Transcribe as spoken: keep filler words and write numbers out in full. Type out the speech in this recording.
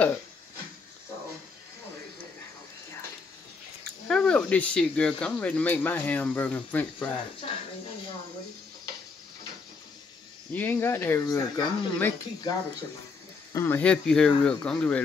Up. So, Hurry up with this shit, girl, 'cause I'm ready to make my hamburger and french fries. You ain't got to hurry up, 'cause I'm gonna make keep garbage in my. I'm gonna help you hurry up, 'cause I'm getting ready.